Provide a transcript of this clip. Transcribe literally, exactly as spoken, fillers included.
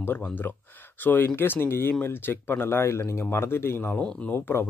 Number வந்துடும். So in case நீங்கள் email check பண்ணலை, இல்லை நீங்கள் மறந்துட்டீங்கனாலும் நோ ப்ராப்ளம்.